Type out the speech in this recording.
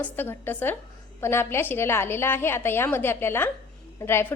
मस्त घट्टसर पण आपल्या शिऱ्याला आलेला आहे. आता यामध्ये आपल्याला ड्रायफ्रूट.